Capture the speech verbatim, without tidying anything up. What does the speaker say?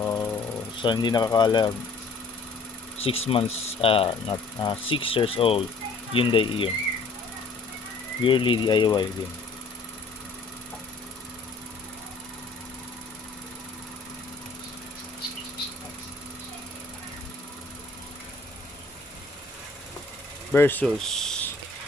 Sa hindi nakakaalam, six months, uh, not, uh, six years old Hyundai Eon. Purely D I Y din. Versus.